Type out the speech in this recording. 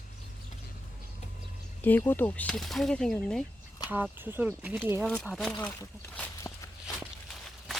예고도 없이 팔게 생겼네. 다 주소를 미리 예약을 받아놔가지고.